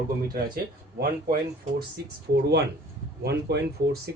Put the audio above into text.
বর্গমিটার আছে 1.4641, 1.46।